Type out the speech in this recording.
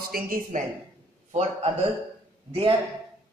Stinky smell. For others, they are